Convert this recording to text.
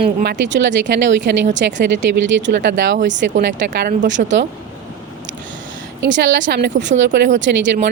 মাটির চুলা যেখানে ওইখানে হচ্ছে এক সাইডে টেবিল দিয়ে চুলাটা দেওয়া হয়েছে কোনো একটা কারণবশত। ইনশাল্লাহ সামনে খুব সুন্দর করে হচ্ছে নিজের মনে।